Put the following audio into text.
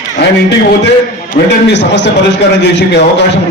ఆయన ఇంటికి పోతే వెంటనే మీ సమస్య పరిష్కారం చేసే అవకాశం.